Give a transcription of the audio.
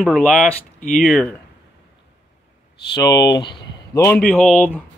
Last year. So, lo and behold,